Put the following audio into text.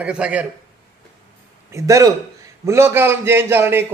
సాగారు. ఇద్దరు ముల్లోకాలను జయించాలని.